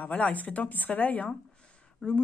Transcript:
Voilà, il serait temps qu'il se réveille, hein. Le